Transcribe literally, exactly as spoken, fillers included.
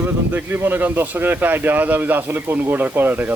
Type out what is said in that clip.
বেতন দেখলেই মনে করেন দর্শকের একটা আইডিয়া হয়ে যাবে যে আসলে কোন গরুটার কয় টাকা।